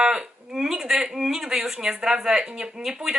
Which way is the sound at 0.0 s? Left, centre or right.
Centre.